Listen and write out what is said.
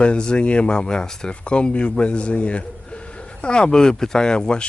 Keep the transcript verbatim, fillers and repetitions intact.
Benzynie, mamy Astrę w kombi w benzynie. A były pytania właśnie.